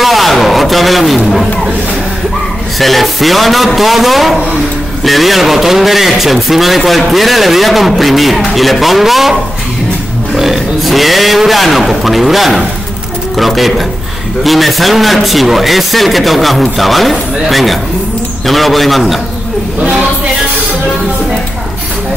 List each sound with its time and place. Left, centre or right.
0.0 s a man's voice: centre
2.8 s a man's voice: centre